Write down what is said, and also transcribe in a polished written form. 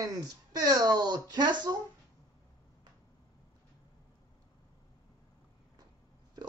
Phil Kessel. Phil